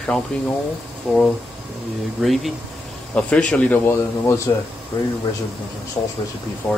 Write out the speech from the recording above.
Champignon for the gravy. Officially, there was a gravy recipe, sauce recipe for